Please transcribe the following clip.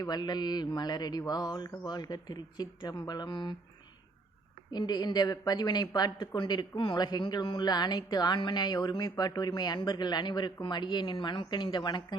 வள்ளல் மலரடி வாழ்க வாழ்க. திருச்சிற்றம்பலம். இன்று இந்த பதிவினை பார்த்து கொண்டிருக்கும் உலகெங்கிலும் உள்ள அனைத்து ஆன்மநேய ஒருமைப்பாட்டுரிமை அன்பர்கள் அனைவருக்கும் அடியேனின் மனம் கனிந்த வணக்கம்.